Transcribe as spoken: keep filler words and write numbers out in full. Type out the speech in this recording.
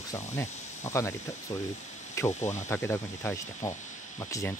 さんはね、まあ、かなりそういう強硬な武田軍に対しても、まあ、毅然。